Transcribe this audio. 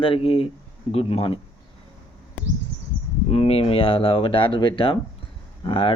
అందరికీ good morning. మేము ఇలా ఒకటి ఆర్డర్ పెట్టాం.